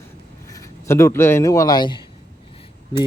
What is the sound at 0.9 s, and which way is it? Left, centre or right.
A man's voice, centre.